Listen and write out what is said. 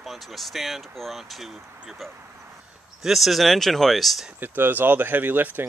Onto a stand or onto your boat. This is an engine hoist. It does all the heavy lifting.